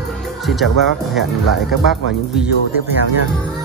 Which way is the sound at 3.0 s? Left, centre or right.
Right.